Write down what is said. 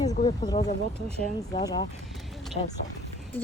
Nie zgubię po drodze, bo to się zdarza często.